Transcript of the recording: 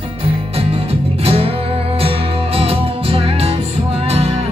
Pearls and swine.